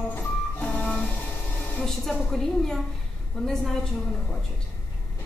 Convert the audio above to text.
Ну, що це покоління, вони знають, чого вони хочуть.